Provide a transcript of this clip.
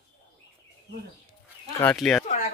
काट लिया।